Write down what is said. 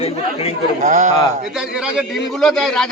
হ্যাঁ। এরা যে ডিমগুলো দেয়।